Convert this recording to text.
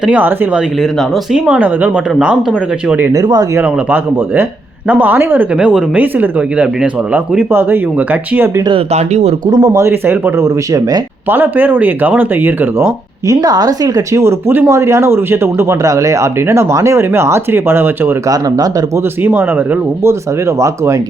எத்தனையோ அரசியல்வாதிகள் இருந்தாலும் சீமானவர்கள் மற்றும் நாம் தமிழர் கட்சியோடைய நிர்வாகிகள் அவங்கள பார்க்கும்போது நம்ம அனைவருக்குமே ஒரு மெய்சில் இருக்க வைக்குது அப்படின்னே சொல்லலாம். குறிப்பாக இவங்க கட்சி அப்படின்றத தாண்டி ஒரு குடும்பம் மாதிரி செயல்படுற ஒரு விஷயமே பல பேருடைய கவனத்தை ஈர்க்கிறதும், இந்த அரசியல் கட்சி ஒரு புது மாதிரியான ஒரு விஷயத்தை உண்டு பண்றாங்களே அப்படின்னு நம்ம அனைவருமே ஆச்சரியப்பட வச்ச ஒரு காரணம் தான் தற்போது சீமானவர்கள் 9% வாக்கு வாங்கி.